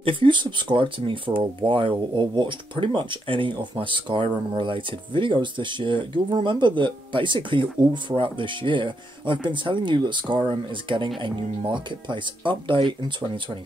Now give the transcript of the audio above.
If you subscribed to me for a while or watched pretty much any of my Skyrim related videos this year, you'll remember that basically all throughout this year, I've been telling you that Skyrim is getting a new marketplace update in 2024.